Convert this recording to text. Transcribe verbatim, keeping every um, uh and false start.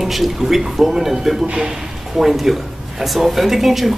Ancient Greek, Roman, and biblical coin dealer. I sell authentic ancient.